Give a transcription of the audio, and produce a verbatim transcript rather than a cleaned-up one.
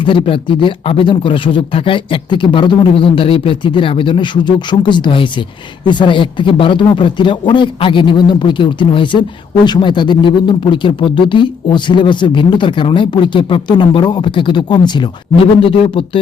ধারী প্রার্থীদের আবেদন করার সুযোগ থাকায় এক থেকে বারোতম নিবন্ধনধারী প্রার্থীদের আবেদনের সুযোগ সংকুচিত হয়েছে। এছাড়া এক থেকে বারোতম প্রার্থীরা অনেক আগে নিবন্ধন পরীক্ষায় উত্তীর্ণ হয়েছেন। ওই সময় তাদের নিবন্ধন পরীক্ষার পদ্ধতি ও সিলেবাসের ভিন্নতার কারণে পরীক্ষায় প্রাপ্ত নম্বরও অপেক্ষাকৃত কম ছিল। নিবন্ধিত প্রত্যয়।